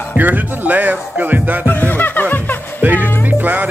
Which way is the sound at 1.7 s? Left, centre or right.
Left.